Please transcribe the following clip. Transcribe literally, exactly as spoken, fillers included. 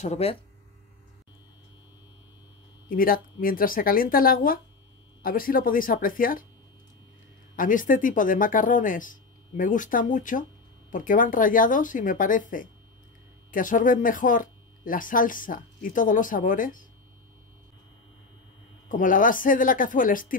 Absorber. Y mirad, mientras se calienta el agua, a ver si lo podéis apreciar. A mí este tipo de macarrones me gusta mucho porque van rallados y me parece que absorben mejor la salsa y todos los sabores. Como la base de la cazuela es tipo